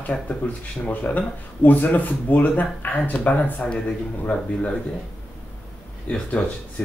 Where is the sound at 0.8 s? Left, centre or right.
Left.